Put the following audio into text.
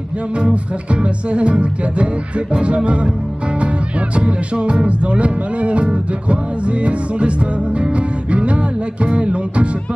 Bien mon frère que ma sœur, cadette et Benjamin, ont eu la chance dans leur malheur de croiser son destin, une à laquelle on ne touchait pas.